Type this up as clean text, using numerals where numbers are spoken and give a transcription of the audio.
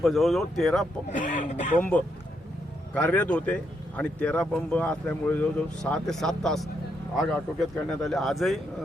जवळजवळ 13 बंब कार्यरत होते आणि 13 बंब असल्यामुळे जवळजवळ 6 ते 7 तास आग आटोक्यात करण्यात आली. आजही.